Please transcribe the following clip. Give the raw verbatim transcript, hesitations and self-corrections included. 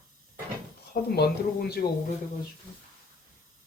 하도 만들어 본 지가 오래돼가지고.